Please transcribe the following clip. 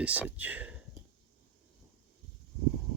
10.